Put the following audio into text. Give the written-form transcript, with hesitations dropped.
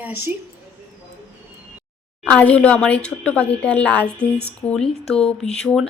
আসি। আজ হলো আমার এই ছোট্ট পাখিটার লাস্ট দিন স্কুল, তো ভীষণ।